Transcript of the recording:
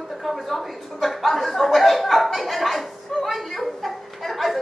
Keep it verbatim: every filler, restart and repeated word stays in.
Put the covers on, you took the covers away from me, and I saw you. And I said,